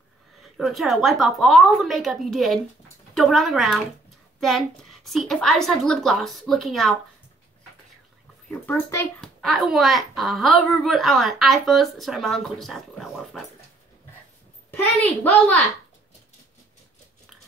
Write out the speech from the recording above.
You're going to try to wipe off all the makeup you did. Dump it on the ground. Then, see, if I just had lip gloss looking out for your birthday, I want a hoverboard, I want iPhones. Sorry, my uncle just asked me what I want for my birthday. Penny, Lola!